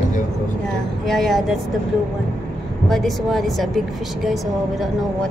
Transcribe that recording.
Yeah, that's the blue one. But this one is a big fish, guys, so we don't know what.